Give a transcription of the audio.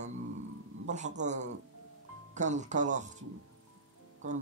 بالحق كان الكلاخت كان.